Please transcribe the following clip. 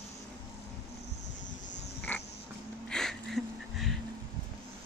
(no speech)